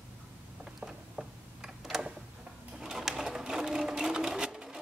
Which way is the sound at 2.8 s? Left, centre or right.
Centre.